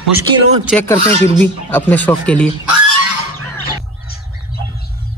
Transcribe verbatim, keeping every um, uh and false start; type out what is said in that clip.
मुश्किल हो, चेक करते हैं फिर भी अपने शौक के लिए।